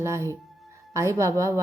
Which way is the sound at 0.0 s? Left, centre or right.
Right.